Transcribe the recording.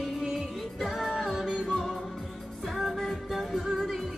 痛みも冷めたふり。